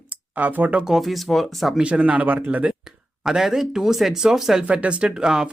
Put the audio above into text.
Photo copies for submission എന്നാണ് പറഞ്ഞിട്ടുള്ളത്. അതായത് 2 sets of self attested.